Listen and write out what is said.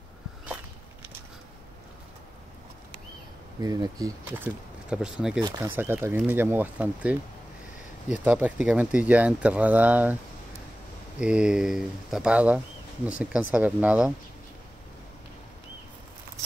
Miren aquí, esta persona que descansa acá también me llamó bastante y está prácticamente ya enterrada, tapada, no se alcanza a ver nada.